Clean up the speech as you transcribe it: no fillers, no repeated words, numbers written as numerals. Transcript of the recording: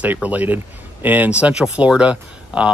Estate related. In Central Florida.